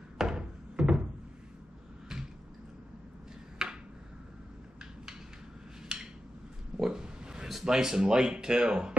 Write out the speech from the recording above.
What? It's nice and light too.